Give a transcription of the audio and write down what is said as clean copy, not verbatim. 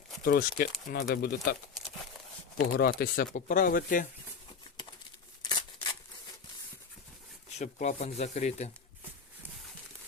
Трошки треба буде так погратися, поправити, щоб клапан закрити.